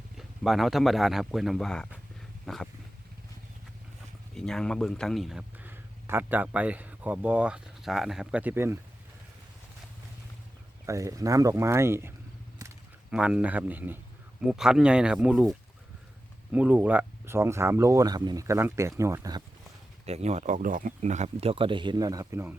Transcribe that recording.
บ้านเฮาธรรมดานะครับกล้วยน้ำว้า นะครับ อีกอย่างมาเบิ่งทางนี้นะครับ ถัดจากไปขอบบ่อสระนะครับ ก็ที่เป็น ไอ้น้ำดอกไม้ มันนะครับนี่หมูพันธุ์ใหญ่นะครับหมูลูกละ2-3 โลนะครับนี่กำลังแตกยอดนะครับ แตกยอดออกดอกนะครับเดี๋ยวก็ได้เห็นแล้วนะครับพี่น้อง